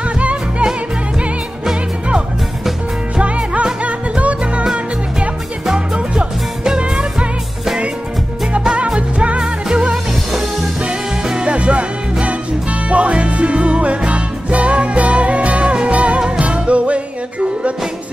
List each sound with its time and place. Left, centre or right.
0.2 s music: right
3.2 s music: right
6.8 s music: right
8.7 s music: right
11.4 s music: right